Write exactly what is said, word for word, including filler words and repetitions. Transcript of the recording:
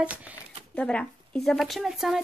Dobra, i zobaczymy, co my